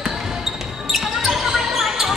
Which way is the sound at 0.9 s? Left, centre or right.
Centre.